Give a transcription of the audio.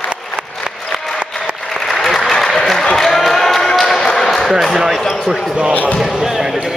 So he like pushed his arm up, gets suspended.